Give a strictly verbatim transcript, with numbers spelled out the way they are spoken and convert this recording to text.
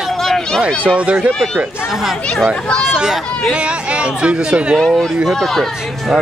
Right, so they're hypocrites. Uh-huh. Right. Yeah. And Jesus said, woe to you hypocrites.